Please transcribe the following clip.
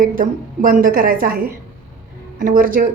एकदम बंद करायचं आहे आणि वर जे.